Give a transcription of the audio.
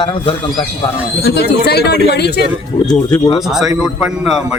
કારણ ઘર કંકાસનું કારણ હતું. અને કોઈ સુસાઇડ not મળી છે? જોરથી બોલો. સુસાઇડ not પણ.